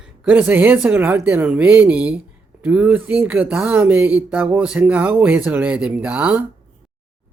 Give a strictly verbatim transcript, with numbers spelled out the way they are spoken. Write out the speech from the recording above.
그래서 해석을 할 때는 when이 do you think 다음에 있다고 생각하고 해석을 해야 됩니다.